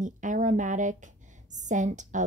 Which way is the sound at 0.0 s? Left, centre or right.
Right.